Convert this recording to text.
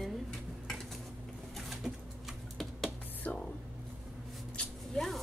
So yeah.